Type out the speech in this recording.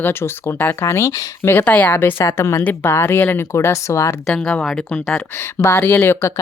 చూసుకుంటారు. కానీ మిగతా 50% మంది భార్యలని కూడా స్వార్థంగా వాడుకుంటారు. భార్యల యొక్క